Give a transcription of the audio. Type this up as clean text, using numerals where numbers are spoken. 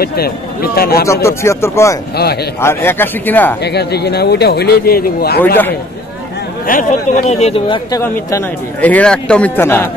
75 76 কয়। আর 81 কিনা? 81 কিনা, ওইটা হইলেই দিয়ে দেবো। ওইটা হ্যাঁ, সত্য কথা দিয়ে দেবো, এক টাকা মিথ্যা নাই। এখানে একটাও মিথ্যা না।